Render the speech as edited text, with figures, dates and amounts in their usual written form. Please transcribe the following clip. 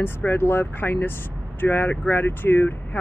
Spread love, kindness, gratitude.